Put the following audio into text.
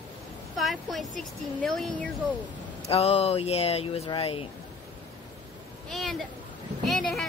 5.60 million years old. Oh, yeah, you was right. And it has.